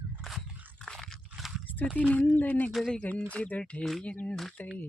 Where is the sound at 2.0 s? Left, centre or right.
Left.